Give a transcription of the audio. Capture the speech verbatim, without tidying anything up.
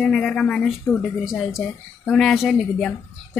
श्रीनगर का minus two degree Celsius, तो मैंने ऐसे लिख दिया।